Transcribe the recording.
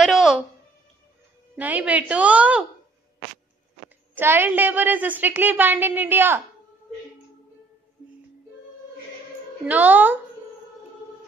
करो। नहीं बेटू, child labour is strictly banned in India. No.